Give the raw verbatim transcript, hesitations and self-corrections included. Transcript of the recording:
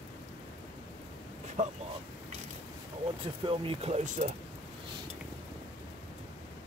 Come on. I want to film you closer.